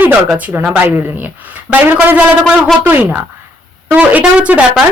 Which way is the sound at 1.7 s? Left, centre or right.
Right.